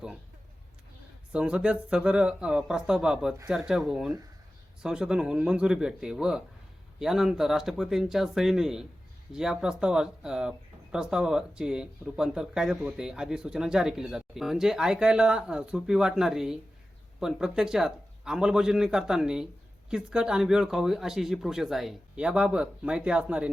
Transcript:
संसदेत सदर प्रस्तावाबाबत चर्चा होऊन, संशोधन होऊन मंजुरी भेटते व यानंतर राष्ट्रपतींच्या सहीने या प्रस्तावाचे रूपांतर कायद्यात होते, अधिसूचना जारी केली जाते. म्हणजे ऐकायला सोपी वाटणारी पण प्रत्यक्षात अंमलबजावणी करताना किचकट आणि वेळखाऊ अशी ही प्रोसेस आहे. याबाबत माहिती असणारे.